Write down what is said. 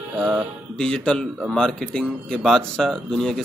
Digital marketing के बादशाह, दुनिया के।